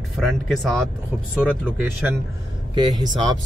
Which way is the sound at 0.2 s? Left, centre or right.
Centre.